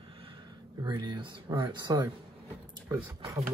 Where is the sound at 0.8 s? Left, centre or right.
Centre.